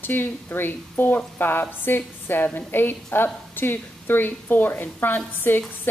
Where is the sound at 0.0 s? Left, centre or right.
Left.